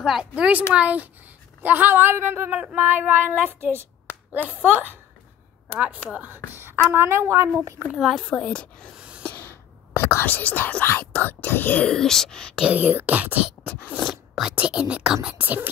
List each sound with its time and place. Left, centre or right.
0.0 s a woman's voice: centre
0.3 s speech: centre
6.0 s speech: centre
6.3 s speech: right
8.0 s a woman's voice: centre
8.3 s speech: centre
8.9 s a sound: centre
9.2 s whispering: left
10.2 s speech: left
11.8 s speech: centre
12.6 s speech: right
14.5 s speech: centre